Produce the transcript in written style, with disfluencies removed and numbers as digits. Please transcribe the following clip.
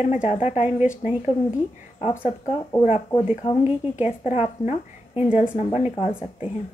मैं ज़्यादा time waste नहीं करूँगी आप सबका और आपको दिखाऊंगी कि किस तरह अपना एंजल्स नंबर निकाल सकते हैं।